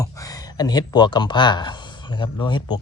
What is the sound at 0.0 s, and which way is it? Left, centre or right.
Speech, centre.